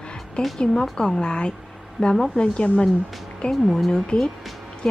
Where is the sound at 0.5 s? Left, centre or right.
Centre.